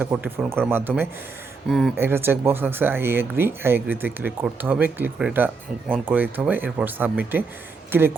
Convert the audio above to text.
কোডটি পূরণ করার মাধ্যমে একটা চেকবক্স আছে I agree, I এগ্রিতে click করতে হবে। ক্লিক করে এটা অন করে দিতে হবে। এরপর সাবমিটে ক্লিক।